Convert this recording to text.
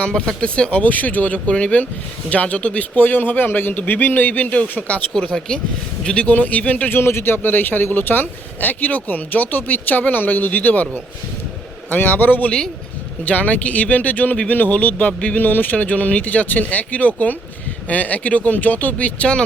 Number থাকতেছে, অবশ্যই যোগাযোগ করে নেবেন। যার যত পিস প্রয়োজন হবে, আমরা কিন্তু বিভিন্ন ইভেন্টে কাজ করে থাকি। যদি কোনো ইভেন্টের জন্য যদি আপনারা এই শাড়িগুলো চান, একই রকম যত পিস চাবেন আমরা কিন্তু দিতে পারবো। আমি আবারও বলি, যারা নাকি ইভেন্টের জন্য বিভিন্ন হলুদ বা বিভিন্ন অনুষ্ঠানের জন্য নিতে চাচ্ছেন, একই রকম যত পিস চান।